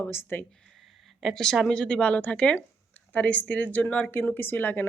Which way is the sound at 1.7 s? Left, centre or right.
Centre.